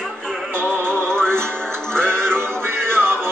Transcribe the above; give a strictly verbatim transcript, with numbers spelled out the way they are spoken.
Pero un día.